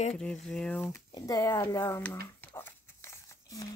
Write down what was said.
Escreveu. E daí a lhama.